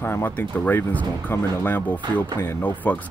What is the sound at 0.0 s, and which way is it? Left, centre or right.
Speech, left.